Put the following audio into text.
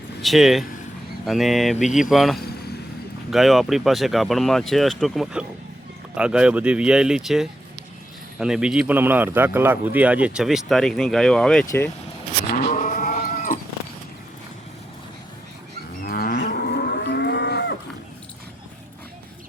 છે. અને બીજી પણ ગાયો આપણી પાસે ગાભણમાં છે સ્ટોકમાં. આ ગાયો બધી વિયાયેલી છે અને બીજી પણ હમણાં અડધા કલાક સુધી આજે 26 તારીખની ગાયો આવે છે.